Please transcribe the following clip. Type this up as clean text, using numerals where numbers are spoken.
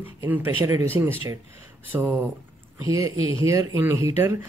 in pressure reducing state. So here in heater